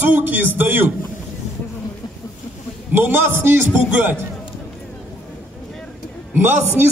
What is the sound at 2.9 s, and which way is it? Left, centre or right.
Speech, right.